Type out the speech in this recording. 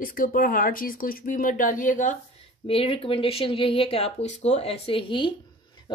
इसके ऊपर हार्ड चीज़ कुछ भी मत डालिएगा। मेरी रिकमेंडेशन यही है कि आप इसको ऐसे ही।